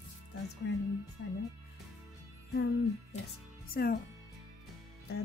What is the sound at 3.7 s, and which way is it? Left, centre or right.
Speech, left.